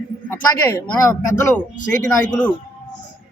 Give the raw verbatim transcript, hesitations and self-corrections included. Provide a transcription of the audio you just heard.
అట్లాగే మన పెద్దలు, సేటి నాయకులు.